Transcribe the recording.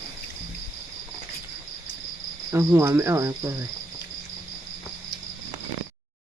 เอาหัวมันออกนะก่อน